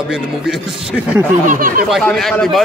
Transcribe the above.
I'll be in the movie industry. If I can act, diba?